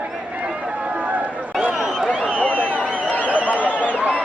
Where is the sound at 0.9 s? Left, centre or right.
Right.